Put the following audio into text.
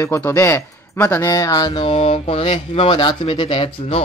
いうことで、またね、このね、今まで集めてたやつの